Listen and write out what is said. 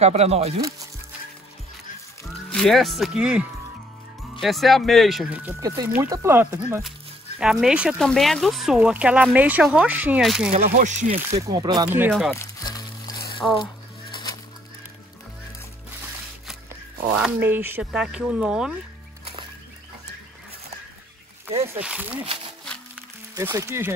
Cá pra nós, viu? E essa aqui, essa é a ameixa, gente. É porque tem muita planta, viu? Mas a ameixa também é do sul, aquela ameixa roxinha, gente. Aquela roxinha que você compra lá no mercado. Ó. Ó, a ameixa, tá aqui o nome. Esse aqui, gente.